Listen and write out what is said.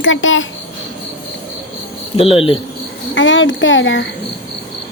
കട്ടെ. ഇതല്ലേ അല്ലേ? അതാ എടുത്തതാ.